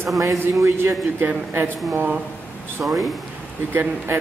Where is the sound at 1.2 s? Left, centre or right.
Right.